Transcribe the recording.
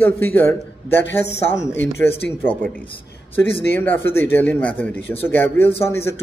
Figure that has some interesting properties. So it is named after the Italian mathematician. So Gabrielson is a